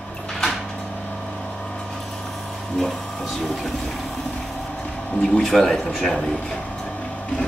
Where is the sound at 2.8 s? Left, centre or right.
Centre.